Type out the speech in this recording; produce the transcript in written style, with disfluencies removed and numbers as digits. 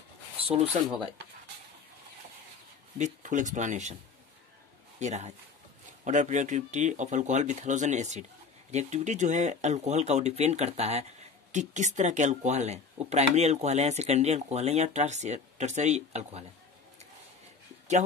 Solution होगा with full explanation. ये रहा है। Order reactivity of alcohol with halogen acid. Reactivity जो है अल्कोहल का वो डिपेंड करता है कि किस तरह के अल्कोहल है, वो प्राइमरी अल्कोहल है, सेकेंडरी अल्कोहल है या टर्सरी अल्कोहल है। क्या।